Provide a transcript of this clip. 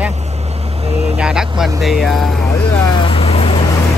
Thì nhà đất mình thì ở.